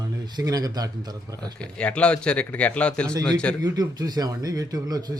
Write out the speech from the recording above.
సింగ్నగర్ దాటిన తర్వాత ప్రకాష్. ఓకే, ఎట్లా వచ్చారు ఇక్కడికి? ఎట్లా తెలుసుకుని వచ్చారు? యూట్యూబ్ చూసామండి. యూట్యూబ్లో చూసి.